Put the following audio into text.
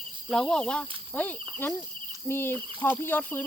เราก็บอกว่าเฮ้ยงั้นมีพอพี่ยศฟื้น